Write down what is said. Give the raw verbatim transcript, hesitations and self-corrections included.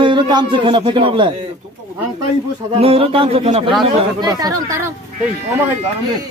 Kam se khana phekna ble. Nero kam se khana phekna ble. Tarong tarong.